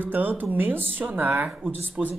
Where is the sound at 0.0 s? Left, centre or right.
Right.